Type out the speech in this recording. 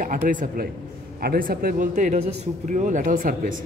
Artery supply. Artery supply বলতে এটা হচ্ছে superior lateral surface.